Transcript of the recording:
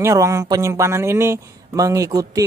Ruang penyimpanan ini mengikuti